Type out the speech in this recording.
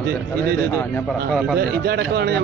ഞാൻ ഇതടക്കമാണ്.